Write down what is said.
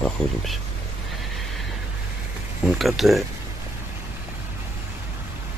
Находимся. МКТ.